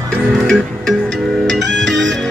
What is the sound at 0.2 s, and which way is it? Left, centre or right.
Music, centre.